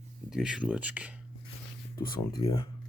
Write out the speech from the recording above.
Dwie śrubeczki. Tu są dwie.